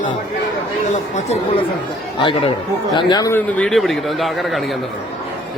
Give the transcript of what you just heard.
പച്ചപ്പുള്ള സ്ഥലത്ത്. ആയിക്കോട്ടെ, ആയിക്കോട്ടെ. ഞാനൊന്ന് വീഡിയോ പിടിക്കട്ടെ, എന്നിട്ട് ആൾക്കാരെ കാണിക്കാൻ തന്നെ.